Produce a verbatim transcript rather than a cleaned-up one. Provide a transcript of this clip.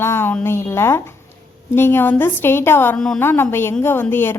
ஒன்றும் இல்லை. நீங்கள் வந்து ஸ்ட்ரெயிட்டாக வரணுன்னா நம்ம எங்கே வந்து ஏறணும்?